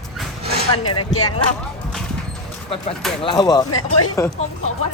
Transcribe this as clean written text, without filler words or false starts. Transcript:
มันปั่นอย่างไรแกงเรา ปันแกงเราบ่ แม่เว้ยผมเขาว่า